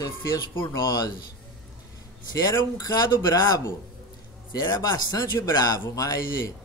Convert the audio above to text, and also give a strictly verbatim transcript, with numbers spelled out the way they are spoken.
Você fez por nós. Você era um bocado brabo, você era bastante bravo, mas.